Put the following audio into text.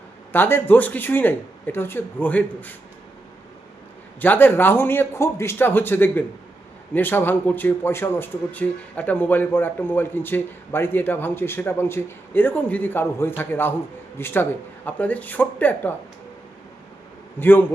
তাদের দোষ কিছুই নাই, এটা হচ্ছে গ্রহের দোষ। যাদের রাহু নিয়ে খুব ডিস্টার্ব হচ্ছে, দেখবেন নেশা ভাঙ করছে, পয়সা নষ্ট করছে, একটা মোবাইলের পর একটা মোবাইল কিনছে, বাড়িতে এটা ভাঙছে সেটা ভাঙছে, এরকম যদি কারো হয়ে থাকে রাহুর ডিস্টার্বে, আপনাদের ছোট্ট একটা নিয়ম।